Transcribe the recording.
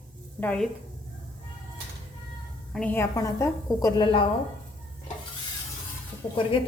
डाळीत. आणि हे आपण आता कुकरला लावावं. कुकर घेतलं.